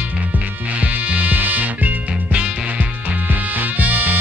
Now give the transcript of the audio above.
(no speech)